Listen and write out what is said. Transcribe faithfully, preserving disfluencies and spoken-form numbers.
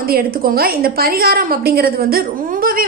வந்து எடுத்துக்கோங்க. இந்த பரிகாரம் அப்படிங்கிறது வந்து ரொம்பவே